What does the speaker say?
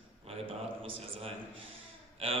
Weil Baden muss ja sein.